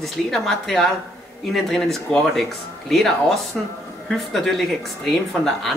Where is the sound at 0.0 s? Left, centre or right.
Centre.